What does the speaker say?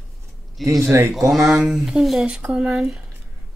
Kingsley Coman. Kingsley Coman.